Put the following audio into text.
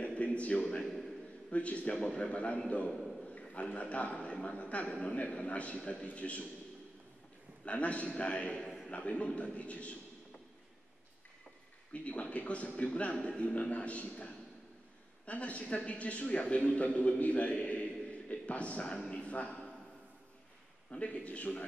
Attenzione, noi ci stiamo preparando al Natale, ma Natale non è la nascita di Gesù. La nascita è la venuta di Gesù. Quindi qualche cosa più grande di una nascita. La nascita di Gesù è avvenuta 2000 e passa anni fa. Non è che Gesù nasce.